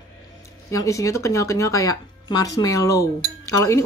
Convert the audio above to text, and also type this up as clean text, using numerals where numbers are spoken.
Yang isinya tuh kenyal-kenyal kayak marshmallow. Kalau ini